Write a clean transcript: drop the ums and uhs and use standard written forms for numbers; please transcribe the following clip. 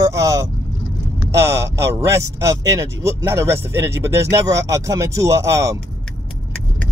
A rest of energy. Well, not a rest of energy, but there's never a coming to a.